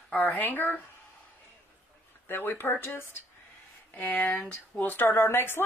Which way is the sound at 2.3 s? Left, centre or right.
Left.